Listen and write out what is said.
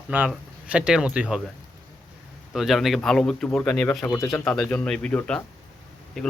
আপনার 60 টাকার মতোই হবে। তো যারা নাকি ভালো একটু বোরকা নিয়ে ব্যবসা করতে চান তাদের জন্য এই ভিডিওটা। এগুলো।